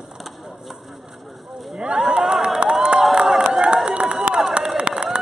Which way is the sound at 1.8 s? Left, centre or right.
Right.